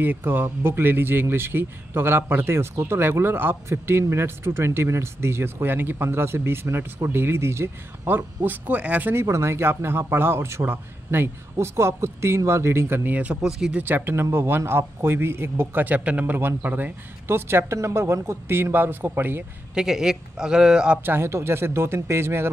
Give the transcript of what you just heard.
एक बुक ले लीजिए इंग्लिश की, तो अगर आप पढ़ते हैं उसको तो रेगुलर आप 15 minutes to 20 minutes दीजिए उसको, यानी कि 15 से 20 मिनट उसको डेली दीजिए। और उसको ऐसे नहीं पढ़ना है कि आपने हाँ पढ़ा और छोड़ा, नहीं, उसको आपको 3 बार रीडिंग करनी है। सपोज़ कीजिए चैप्टर नंबर 1, आप कोई भी एक बुक का चैप्टर नंबर 1 पढ़ रहे हैं तो उस चैप्टर नंबर 1 को 3 बार उसको पढ़िए, ठीक है। एक अगर आप चाहें तो जैसे 2-3 पेज में अगर